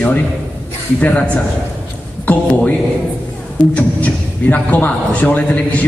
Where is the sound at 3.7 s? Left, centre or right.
Left.